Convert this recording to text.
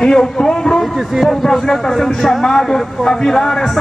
Em outubro, o povo brasileiro está sendo chamado a virar essa